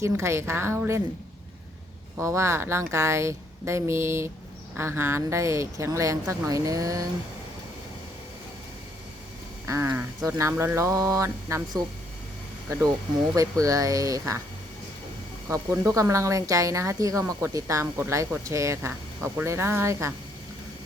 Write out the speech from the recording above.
กินไข่ขาวเล่น เพราะว่าร่างกายได้มีอาหารได้แข็งแรงสักหน่อยนึง สดน้ำร้อนๆ น้ำซุป กระดูกหมูไปเปื่อยค่ะ ขอบคุณทุกกำลังแรงใจนะคะ ที่เข้ามากดติดตามกดไลค์กดแชร์ค่ะ ขอบคุณหลายๆค่ะ